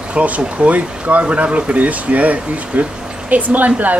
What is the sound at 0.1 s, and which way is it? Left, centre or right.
A woman's voice, right.